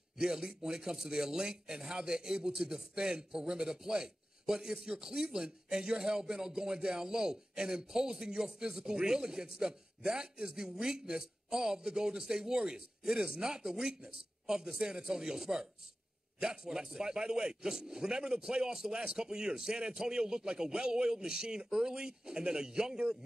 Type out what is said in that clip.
They're elite when it comes to their length and how they're able to defend perimeter play. But if you're Cleveland and you're hell-bent on going down low and imposing your physical will against them, that is the weakness of the Golden State Warriors. It is not the weakness of the San Antonio Spurs. That's what I'm saying. By the way, just remember the playoffs the last couple of years. San Antonio looked like a well-oiled machine early, and then a younger,